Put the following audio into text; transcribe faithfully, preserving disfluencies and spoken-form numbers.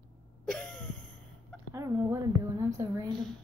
I don't know what I'm doing. I'm so random.